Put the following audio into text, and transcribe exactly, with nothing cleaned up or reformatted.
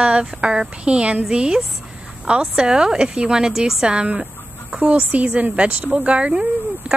Of our pansies. Also, if you want to do some cool season vegetable garden,